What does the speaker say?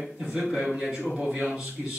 wypełniać obowiązki.